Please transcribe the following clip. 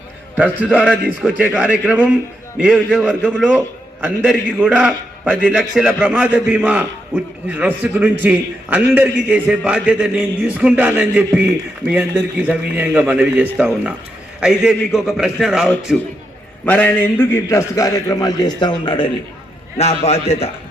Trust ద్వారా తీసుకొచ్చే కార్యక్రమం నియోజకవర్గంలో అందరికీ కూడా 10 లక్షల ప్రమాద బీమా ట్రస్ట్ నుంచి అందరికీ చేసే బాధ్యత నేను తీసుకుంటానని చెప్పి మీ అందరికీ సవినయంగా మనవి చేస్తూ ఉన్నా. అయితే మీకు ఒక ప్రశ్న రావచ్చు, మరి ఆయన ఎందుకు ఈ ట్రస్ట్ కార్యక్రమాలు చేస్తూ ఉన్నాడని. నా బాధ్యత.